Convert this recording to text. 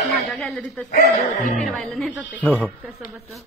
माझ्या गॅलरीतच ठेवली होती, फिरवायला नेत होते. हो. कसं बस.